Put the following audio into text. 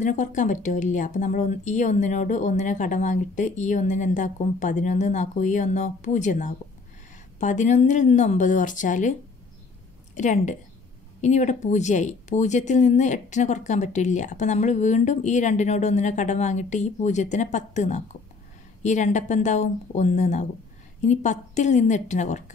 ഇതിനെ കുറക്കാൻ പറ്റുമോ? ഇല്ല. അപ്പം നമ്മൾ ഈ ഒന്നിനോട് ഒന്നിനെ കടം വാങ്ങിയിട്ട് ഈ ഒന്നിനെ എന്താക്കും? 11 എന്നാക്കും. ഈ ഒന്നോ 0 എന്നാകും. 11-ൽ നിന്ന് 9 കുറച്ചാൽ 2. ഇനി ഇവിടെ 0ആയി. 0-ൽ നിന്ന് 8നെ കുറക്കാൻ പറ്റില്ല. അപ്പം നമ്മൾ വീണ്ടും ഈ രണ്ടിനോട് ഒന്നിനെ കടം വാങ്ങിയിട്ട് ഈ 0-നെ 10 എന്നാക്കും. ഈ രണ്ടപ്പം എന്താവും? 1 എന്നാകും. ഇനി 10-ൽ നിന്ന് 8നെ കുറക്കുക.